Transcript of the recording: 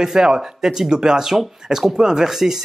Faire tel type d'opération. Est-ce qu'on peut inverser?